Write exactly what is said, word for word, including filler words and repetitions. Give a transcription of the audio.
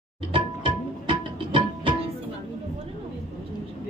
(no speech)